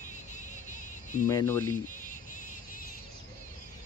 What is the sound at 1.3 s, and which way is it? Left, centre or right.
Speech, centre.